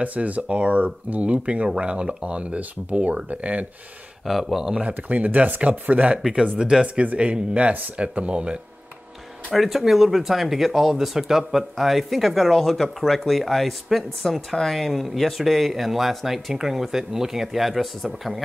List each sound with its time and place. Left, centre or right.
0.0 s speech: right
4.3 s speech: centre
4.8 s speech: right
6.1 s speech: centre
7.0 s speech: right
9.5 s speech: centre